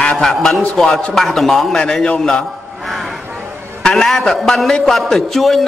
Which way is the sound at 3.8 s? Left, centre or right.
Centre.